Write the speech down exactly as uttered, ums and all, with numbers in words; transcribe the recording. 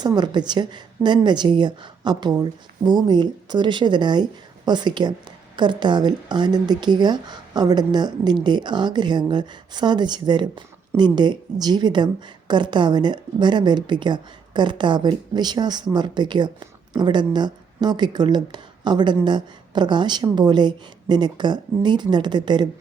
സമർപ്പിച്ച് നന്മ ചെയ്യുക. അപ്പോൾ ഭൂമിയിൽ സുരക്ഷിതനായി വസിക്കാം. കർത്താവിൽ ആനന്ദിക്കുക, അവിടുന്ന് നിന്റെ ആഗ്രഹങ്ങൾ സാധിച്ചു തരും. നിന്റെ ജീവിതം കർത്താവിന് ഭരമേൽപ്പിക്കുക. കർത്താവിൽ വിശ്വാസമർപ്പിക്കുക, അവിടുന്ന് നോക്കിക്കൊള്ളും. അവിടുന്ന് പ്രകാശം പോലെ നിനക്ക് നീതി നടത്തിത്തരും.